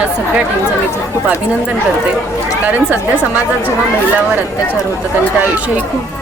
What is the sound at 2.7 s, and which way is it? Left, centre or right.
Speech, right.